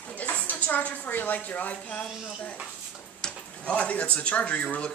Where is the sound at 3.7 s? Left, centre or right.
Left.